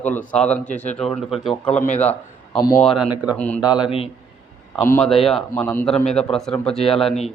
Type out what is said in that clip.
సాధన చేసేటువంటి ప్రతి ఒక్కళ్ళ మీద అమ్మవారి అనుగ్రహం ఉండాలని, అమ్మ దయ మనందరి మీద ప్రసరింపజేయాలని.